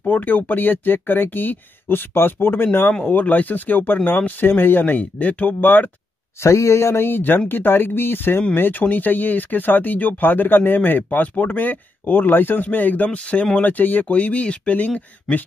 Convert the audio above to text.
Passport के ऊपर ये चेक करें कि उस पासपोर्ट में नाम और लाइसेंस के ऊपर नाम सेम है या नहीं, date of birth सही है या नहीं, जन्म की तारीख भी सेम मैच होनी चाहिए। इसके साथ ही जो फादर का नेम है पासपोर्ट में और लाइसेंस में एकदम सेम होना चाहिए, कोई भी स्पेलिंग।